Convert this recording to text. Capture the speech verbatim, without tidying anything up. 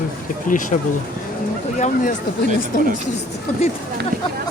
Тепліше було. Ну, то явно я з тобою не стану ходити.